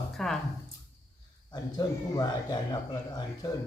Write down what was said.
ค่ะ อัญเชิญครูบาอาจารย์แล้วก็อัญเชิญ